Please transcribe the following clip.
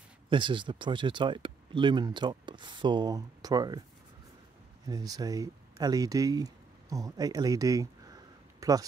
This is the prototype Lumintop Thor Pro. It is a LED or a LED plus